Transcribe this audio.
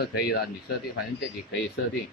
可以了，你设定，反正这里可以设定。